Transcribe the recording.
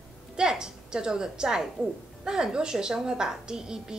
Debt 叫做的债务，那很多学生会把 debt。